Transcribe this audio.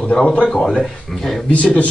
Della Oltrecolle, vi siete